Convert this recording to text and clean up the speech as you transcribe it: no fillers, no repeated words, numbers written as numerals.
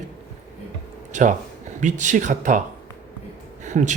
자, 밑이 같아. 그럼